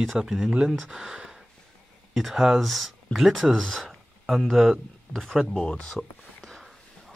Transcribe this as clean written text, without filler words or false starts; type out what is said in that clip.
Up in England. It has glitters under the fretboard, so.